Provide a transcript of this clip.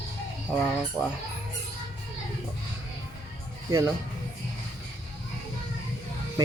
Hawakan ko ah. Yan oh.